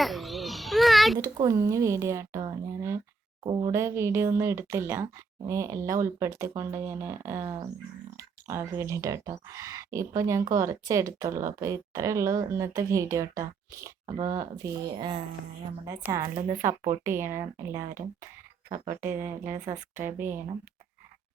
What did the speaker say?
ഇതൊരു കുഞ്ഞു വീഡിയോ കേട്ടോ. ഞാൻ കൂടെ വീഡിയോ ഒന്നും എടുത്തില്ല. ഇനി എല്ലാം ഉൾപ്പെടുത്തിക്കൊണ്ട് ഞാൻ ആ വീഡിയോ ഇടാം കേട്ടോ. ഇപ്പോൾ ഞാൻ കുറച്ചേ എടുത്തുള്ളൂ. അപ്പോൾ ഇത്രയേ ഉള്ളൂ ഇന്നത്തെ വീഡിയോ കേട്ടോ. അപ്പോൾ നമ്മുടെ ചാനലൊന്ന് സപ്പോർട്ട് ചെയ്യണം, എല്ലാവരും സപ്പോർട്ട് ചെയ്ത് എല്ലാവരും സബ്സ്ക്രൈബ് ചെയ്യണം.